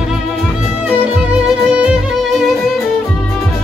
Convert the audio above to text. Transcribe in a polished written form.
(no speech)